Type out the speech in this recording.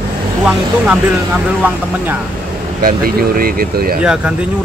Uang itu ngambil uang temennya. Ganti nyuri gitu ya? Iya, ganti nyuri.